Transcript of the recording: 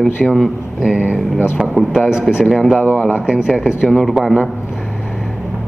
Las facultades que se le han dado a la Agencia de Gestión Urbana.